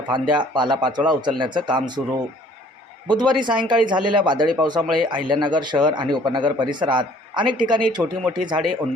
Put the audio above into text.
फांद्या, पालापाचोळा उचलण्याचं काम सुरू. बुधवारी सायंकाळी झालेल्या वादळी पावसामुळे अहिल्यानगर शहर आणि उपनगर परिसरात अनेक ठिकाणी छोटी मोठी झाडे.